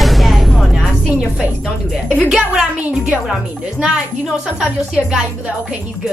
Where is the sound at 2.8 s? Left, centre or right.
Right.